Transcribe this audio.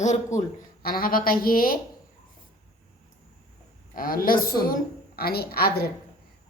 घरकुल. आणि हा बघा हे लसूण आणि अद्रक.